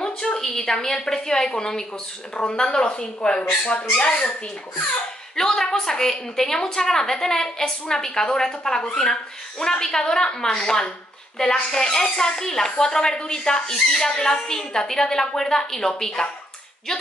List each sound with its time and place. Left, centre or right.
0.0 s a sound: left
0.4 s a woman's voice: centre
2.3 s a woman's voice: left
3.6 s speech: left
5.3 s a woman's voice: centre